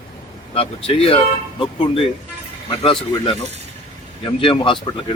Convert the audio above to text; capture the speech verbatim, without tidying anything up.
నాకు చెయ్యి నొప్పి ఉండి మద్రాసుకు వెళ్ళాను. ఎంజిఎం హాస్పిటల్కి.